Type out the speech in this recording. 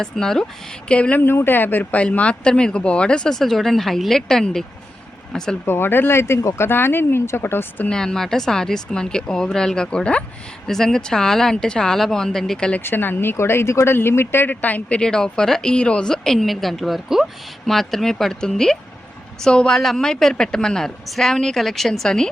చేస్తున్నారు. కేవలం 150 రూపాయలు మాత్రమే. ఇదిగో బార్డర్స్ అసలు చూడండి, హైలైట్ అండి. అసలు బార్డర్లో అయితే ఇంకొకదాని మించి ఒకటి వస్తున్నాయి అన్నమాట సారీస్కి మనకి ఓవరాల్గా కూడా. నిజంగా చాలా అంటే చాలా బాగుందండి కలెక్షన్ అన్నీ కూడా. ఇది కూడా limited time period offer, ఈ రోజు 8 గంటల వరకు మాత్రమే పడుతుంది. సో వాళ్ళ అమ్మాయి పేరు పెట్టమన్నారు, శ్రావణి కలెక్షన్స్ అని.